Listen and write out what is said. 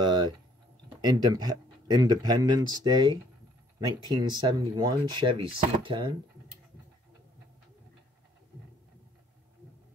Independence Day, 1971 Chevy C10.